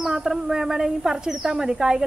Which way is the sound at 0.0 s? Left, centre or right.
Centre.